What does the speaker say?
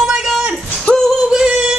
Oh my god! Who will win?